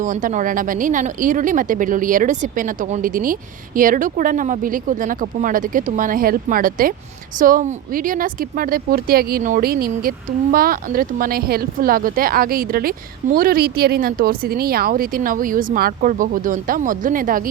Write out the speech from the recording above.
ಅಂತ ನೋಡೋಣ ಬನ್ನಿ. ನಾನು ಈರುಳ್ಳಿ ಮತ್ತು ಬೆಳ್ಳುಳ್ಳಿ ಎರಡು ಸಿಪ್ಪೆನ ತೊಗೊಂಡಿದ್ದೀನಿ. ಎರಡೂ ಕೂಡ ನಮ್ಮ ಬಿಳಿ ಕೂದಲನ್ನು ಕಪ್ಪು ಮಾಡೋದಕ್ಕೆ ತುಂಬಾ ಹೆಲ್ಪ್ ಮಾಡುತ್ತೆ. ಸೊ ವಿಡಿಯೋನ ಸ್ಕಿಪ್ ಮಾಡದೆ ಪೂರ್ತಿಯಾಗಿ ನೋಡಿ, ನಿಮಗೆ ತುಂಬ ಅಂದರೆ ತುಂಬಾ ಹೆಲ್ಪ್ಫುಲ್ ಆಗುತ್ತೆ. ಹಾಗೆ ಇದರಲ್ಲಿ ಮೂರು ರೀತಿಯಲ್ಲಿ ನಾನು ತೋರಿಸಿದ್ದೀನಿ ಯಾವ ರೀತಿ ನಾವು ಯೂಸ್ ಮಾಡ್ಕೊಳ್ಬಹುದು ಅಂತ. ಮೊದಲನೇದಾಗಿ.